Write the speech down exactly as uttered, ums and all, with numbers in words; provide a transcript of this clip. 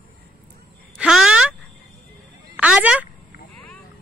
हाँ आजा।